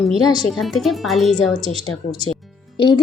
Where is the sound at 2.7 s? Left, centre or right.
Left.